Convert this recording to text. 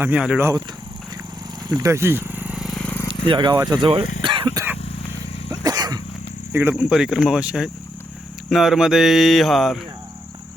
आम्ही आलेलो आहोत दही या गावाच्या जवळ. इकडे पण परिक्रमावासी आहेत. नर्मदे हार.